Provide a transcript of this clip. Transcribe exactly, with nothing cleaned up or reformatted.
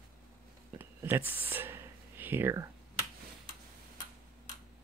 Let's hear.